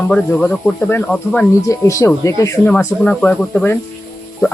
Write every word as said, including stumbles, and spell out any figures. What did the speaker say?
নম্বরে যোগাযোগ করতে পারেন অথবা নিজে এসেও দেখে শুনে মাছের পোনা ক্রয় করতে পারেন। তো।